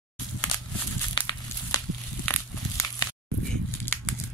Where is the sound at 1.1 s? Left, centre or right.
Centre.